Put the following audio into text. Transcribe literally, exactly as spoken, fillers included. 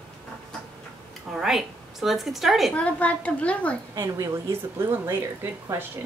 All right, so let's get started. What about the blue one? And we will use the blue one later. Good question.